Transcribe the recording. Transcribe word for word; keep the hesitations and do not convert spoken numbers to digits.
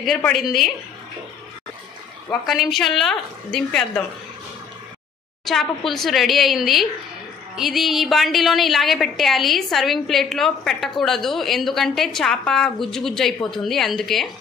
దగ్గర పడింది. ఒక్క నిమిషంలో దింపేద్దాం. చేప పులుసు రెడీ అయింది. ఇది ఈ బాండీలోనే ఇలాగే పెట్టేయాలి, సర్వింగ్ ప్లేట్లో పెట్టకూడదు, ఎందుకంటే చేప గుజ్జు గుజ్జు అయిపోతుంది. అందుకే.